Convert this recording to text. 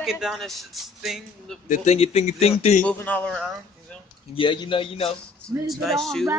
Down this thing. The thingy, thingy, thing, thing. Moving all around, you know. Yeah, you know, you know. It's nice shoes.